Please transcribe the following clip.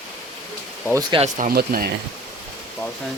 पाऊस काय आज थांबत नाही आहे. पावसाने.